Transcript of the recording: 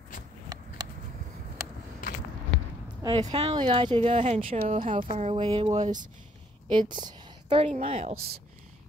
I finally got to go ahead and show how far away it was. It's 30 miles.